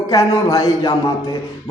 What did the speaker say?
কেন ভাই জামাতে?